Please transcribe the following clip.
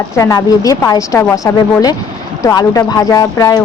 ভাতটা নামিয়ে দিয়ে পায়েসটা বসাবে বলে। তো আলুটা ভাজা প্রায়।